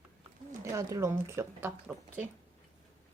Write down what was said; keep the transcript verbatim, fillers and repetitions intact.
내 아들 너무 귀엽다. 부럽지?